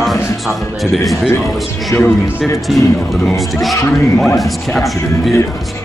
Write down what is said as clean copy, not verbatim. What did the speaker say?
Today's videos show you 15 of the most extreme moments captured in vehicles.